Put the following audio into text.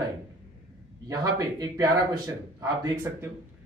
यहां पे एक प्यारा क्वेश्चन आप देख सकते हो।